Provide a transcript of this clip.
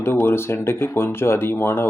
ஒரு சென்ட்டுக்கு கொஞ்சம் அதிகமான.